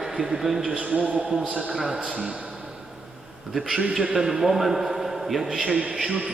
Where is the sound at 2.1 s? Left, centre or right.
Right.